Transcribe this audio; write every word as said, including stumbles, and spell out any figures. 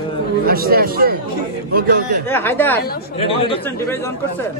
আসছে আসছে, ওকে ওকে। হায়দার অন করছেন, ডিভাইস অন করছেন।